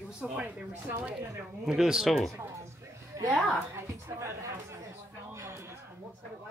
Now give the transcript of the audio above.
It was so funny. They were selling, you know, they were Look at the stove. Yeah. I think stuff out of the house and I just fell in love with this.